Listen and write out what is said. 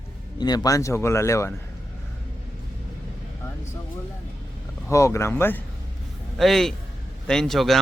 એને 500 ગોલા લેવાના. 500 ગોલા ને? 100 ગ્રામ બસ. એ 300 ગ્રામ.